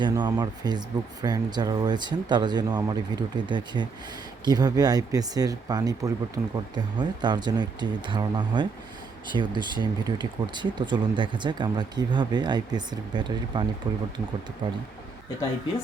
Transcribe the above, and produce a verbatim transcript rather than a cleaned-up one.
যেন আমার Facebook friend যারা রয়েছেন তারা যেন আমার এই ভিডিওটি দেখে কিভাবে আইপিএসের পানি পরিবর্তন করতে হয় তার যেন একটি ধারণা হয়, সেই উদ্দেশ্যে আমি ভিডিওটি করছি। তো চলুন দেখা যাক আমরা কিভাবে আইপিএসের ব্যাটারির পানি পরিবর্তন করতে পারি। এটা আইপিএস।